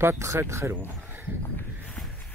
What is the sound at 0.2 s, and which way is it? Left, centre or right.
Speech, right.